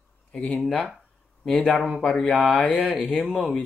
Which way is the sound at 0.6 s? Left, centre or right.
Centre.